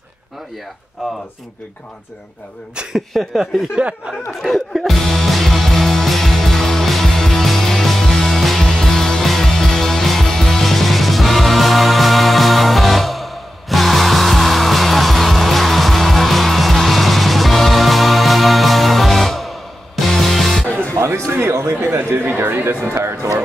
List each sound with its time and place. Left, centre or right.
1.0 s speech: centre
2.7 s speech: centre
3.1 s speech: centre
3.7 s speech: right
4.3 s music: centre
20.6 s music: left
20.9 s music: right